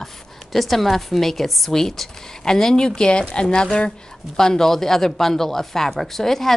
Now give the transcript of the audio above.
Just enough to make it sweet. And then you get another bundle, the other bundle of fabric. So it has